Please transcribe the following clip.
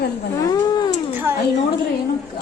ಅಲ್ಲಿ ನೋಡಿದ್ರೆ ಏನು.